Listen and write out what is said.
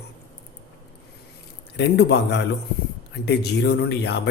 రెండు భాగాలు అంటే 0 నుండి 50.